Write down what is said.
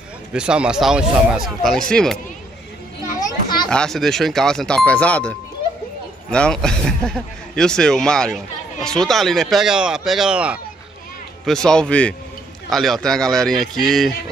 Vê sua máscara. Tá onde sua máscara? Tá lá em cima? Ah, você deixou em casa, não tá pesada? Não? E o seu, Mário? A sua tá ali, né? Pega ela lá, pega ela lá. O pessoal vê. Ali, ó, tem a galerinha aqui.